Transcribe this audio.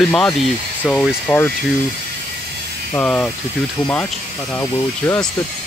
Muddy, so it's hard to do too much, but I will just